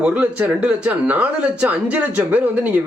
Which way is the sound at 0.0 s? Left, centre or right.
Centre.